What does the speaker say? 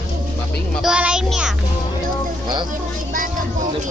มาปิ้งมา ตัวอะไรเนี่ย ฮะ ที่บ้านก็โควิด